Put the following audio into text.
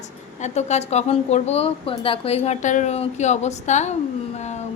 এত কাজ কখন করব? দেখো এই ঘরটার কী অবস্থা।